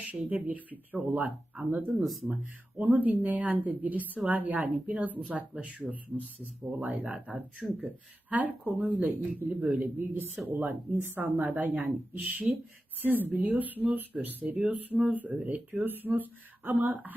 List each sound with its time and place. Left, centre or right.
0.0 s speech: right
1.9 s speech: centre
2.7 s speech: right
7.6 s speech: centre
8.3 s speech: right
13.2 s speech: right